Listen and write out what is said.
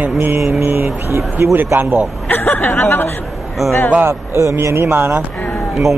มีพี่ผู้จัดการบอก ว่ามีอันนี้มานะ งง